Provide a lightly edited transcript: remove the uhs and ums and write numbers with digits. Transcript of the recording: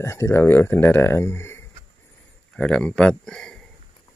Dilalui oleh kendaraan roda 4.